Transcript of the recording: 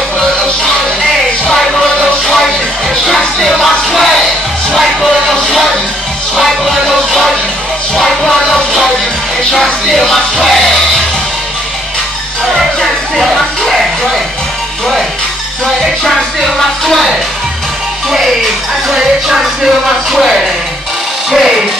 Hey, swipe on no swiping. They tryna steal my swag. Swipe on no swiping. Swipe on no swiping. Swipe on no swiping. They tryna steal my swag. They tryna steal my swag. Swag, swag, swag. They tryna steal my swag. Hey, I swear they tryna steal my swag. Hey.